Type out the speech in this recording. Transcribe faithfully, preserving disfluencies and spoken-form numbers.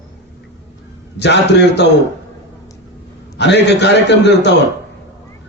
ಜಾತ್ರೆ ಇರ್ತಾವು, ಅನೇಕ ಕಾರ್ಯಕ್ರಮಗಳಿರ್ತಾವ.